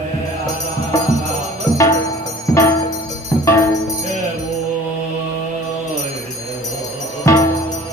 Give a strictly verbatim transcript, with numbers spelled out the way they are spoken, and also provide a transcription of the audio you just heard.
(no speech)